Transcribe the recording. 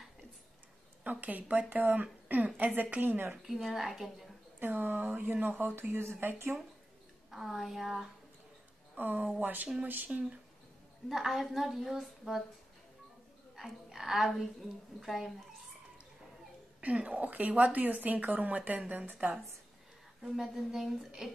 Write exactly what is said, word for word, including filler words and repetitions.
It's Okay, but um, as a cleaner, Cleaner I can do. uh, you know how to use vacuum, Uh, yeah. uh, washing machine? No, I have not used, but I, I will try my best. Okay, what do you think a room attendant does? Room attendants, it.